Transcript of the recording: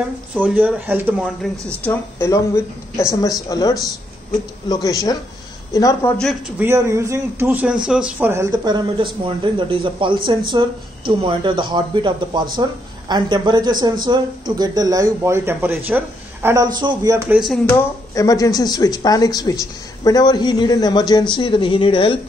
Soldier health monitoring system along with SMS alerts with location. In our project, we are using two sensors for health parameters monitoring, that is a pulse sensor to monitor the heartbeat of the person and temperature sensor to get the live body temperature. And also we are placing the emergency switch, panic switch. Whenever he need an emergency, then he need help.